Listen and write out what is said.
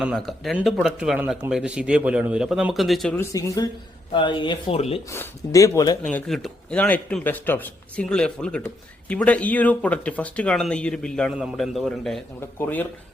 വേണമെന്നാക്കാം. രണ്ട് പ്രൊഡക്റ്റ് വേണമെന്നാക്കുമ്പോൾ ഏകദേശം ഇതേപോലെയാണ് വരിക. അപ്പോൾ നമുക്ക് എന്താ വെച്ചാൽ ഒരു സിംഗിൾ A4-ൽ ഇതേപോലെ നിങ്ങൾക്ക് കിട്ടും. ഇതാണ് ഏറ്റവും best option. Single A4-ൽ കിട്ടും. ഇവിടെ ഈ ഒരു പ്രൊഡക്റ്റ് ഫസ്റ്റ് കാണുന്ന ഈ ഒരു ബില്ലാണ് നമ്മുടെ എന്താ പറയണ്ടേ, നമ്മുടെ കൊറിയർ.